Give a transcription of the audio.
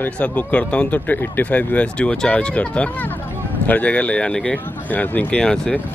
एक साथ बुक करता हूँ तो 85 USD वो चार्ज करता हर जगह ले जाने के, यहाँ से।